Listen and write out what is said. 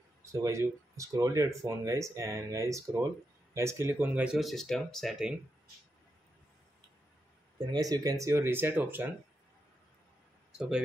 So guys, you scroll your phone guys, and guys scroll, guys click on guys your system setting. Then guys, you can see your reset option. So guys,